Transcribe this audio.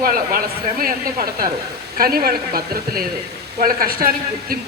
వాళ్ళ శ్రమ ఎంతో పడతారు, కానీ వాళ్ళకి భద్రత లేదు, వాళ్ళ కష్టానికి గుర్తింపు.